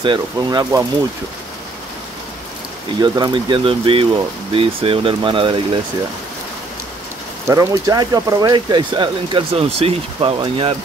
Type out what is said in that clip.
Cero, fue un agua mucho. Y yo transmitiendo en vivo, dice una hermana de la iglesia: pero muchacho, aprovecha y sale en calzoncillo a bañar.